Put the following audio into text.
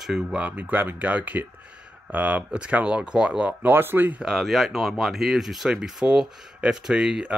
To my grab and go kit. It's come along quite nicely. The 891 here, as you've seen before, FT.